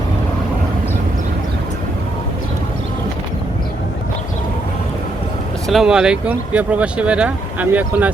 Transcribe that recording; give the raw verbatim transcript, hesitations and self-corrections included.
আসসালামু আলাইকুম প্রিয় প্রবাসী ভাইরা, আমি এখন।